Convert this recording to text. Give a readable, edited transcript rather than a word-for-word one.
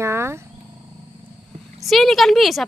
Sini kan bisa.